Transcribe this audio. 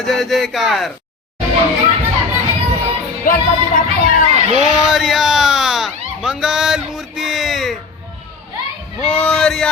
जय जयकार. गणपती बाप्पा मोरया, मंगल मूर्ती मोरया.